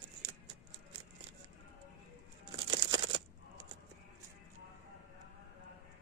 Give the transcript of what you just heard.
(no speech)